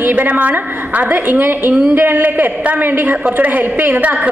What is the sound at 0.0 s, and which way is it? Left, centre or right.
A woman's voice, right.